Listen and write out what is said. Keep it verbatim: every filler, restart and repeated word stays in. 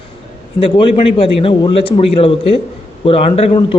இந்த கோழி பண்ணை பார்த்தீங்கன்னா ஒரு லட்சம் முடிக்கிற அளவுக்கு ஒரு அண்டர் கிரவுண்ட்.